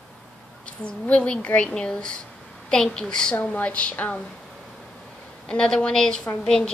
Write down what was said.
It's really great news. Thank you so much. Another one is from Ben.